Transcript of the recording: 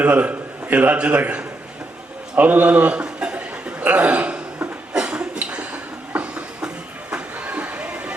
ಇದ್ದಾರೆ ಈ ರಾಜ್ಯದಾಗ. ಅವರು ನಾನು.